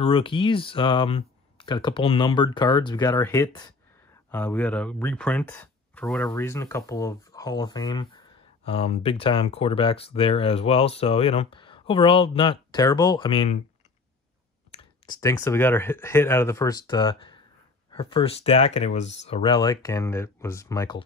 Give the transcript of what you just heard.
Rookies. Got a couple numbered cards. We got our hit. We got a reprint for whatever reason. A couple of Hall of Fame big time quarterbacks there as well. So, you know, overall, not terrible. I mean, it stinks that we got our hit out of the first her first stack, and it was a relic, and it was Michael